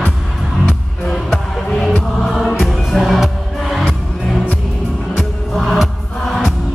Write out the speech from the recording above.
ตั้งแต่ได้พบกับเธอนั้นเรื่องจริงหรือความฝัน